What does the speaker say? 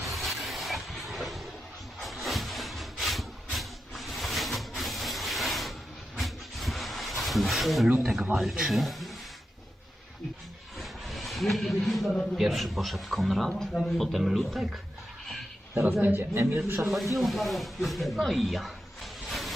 Tu już Lutek walczy. Pierwszy poszedł Konrad, potem Lutek. Teraz będzie Emil przechodził. No i ja.